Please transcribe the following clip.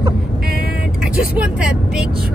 And I just want that big